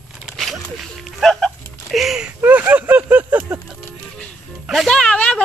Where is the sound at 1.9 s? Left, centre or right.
Centre.